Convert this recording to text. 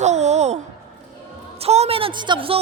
무서워. 처음에는 진짜 무서워.